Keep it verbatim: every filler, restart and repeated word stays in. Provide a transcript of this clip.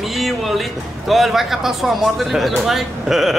Mil ali. Então ele vai Catar sua moto, ele, ele vai.